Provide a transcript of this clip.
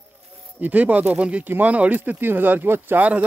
इथेही पाहतो आपण की किमान 2,500 ते 3,000 किंवा 4,000.